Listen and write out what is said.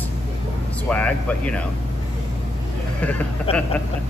Swag, but you know.